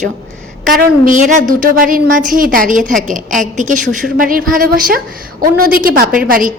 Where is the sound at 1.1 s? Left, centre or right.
Right.